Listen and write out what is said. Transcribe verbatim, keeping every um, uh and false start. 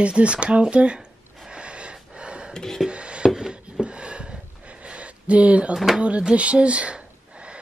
Is this counter. Did a load of dishes.